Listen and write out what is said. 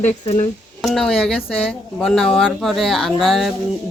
দেখছেন। বন্যা হয়ে গেছে। বন্যা হওয়ার পরে আমরা।